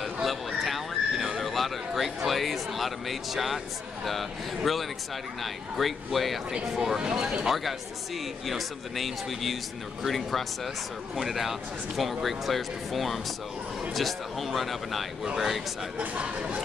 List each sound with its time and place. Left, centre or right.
0.0 s neigh: centre
1.4 s a man's voice: centre
6.5 s speech: centre
7.4 s speech: centre
16.2 s speech: right